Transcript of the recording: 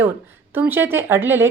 तुमचे ते अडलेले.